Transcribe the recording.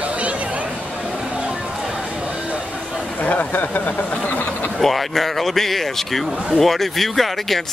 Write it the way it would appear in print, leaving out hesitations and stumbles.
Well, now let me ask you, what have you got against